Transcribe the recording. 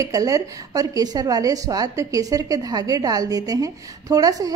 Colour और केसर वाले स्वाद, तो केसर के धागे डाल देते हैं। थोड़ा सा।